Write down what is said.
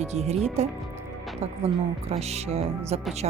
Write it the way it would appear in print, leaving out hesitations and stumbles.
Підігріти, так воно краще запечатується.